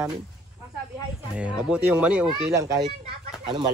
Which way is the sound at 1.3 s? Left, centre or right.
Centre.